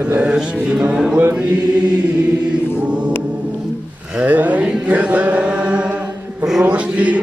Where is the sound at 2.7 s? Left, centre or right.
Centre.